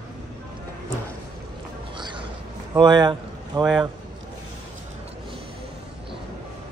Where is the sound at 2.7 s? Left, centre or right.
Centre.